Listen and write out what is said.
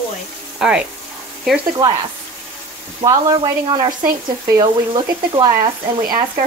All right, here's the glass. While we're waiting on our sink to fill, we look at the glass and we ask